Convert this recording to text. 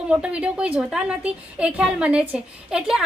મોટો વિડીયો કોઈ જોતા નથી, એ ખ્યાલ મને છે. એટલે.